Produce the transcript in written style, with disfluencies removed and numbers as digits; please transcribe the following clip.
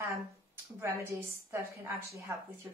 remedies that can actually help with your